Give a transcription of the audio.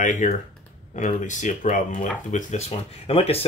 Here. I don't really see a problem with this one. And like I said,